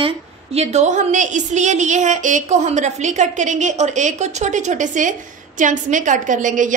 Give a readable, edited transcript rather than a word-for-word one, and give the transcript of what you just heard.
ये दो हमने इसलिए लिए हैं, एक को हम रफली कट करेंगे और एक को छोटे छोटे से चंक्स में कट कर लेंगे।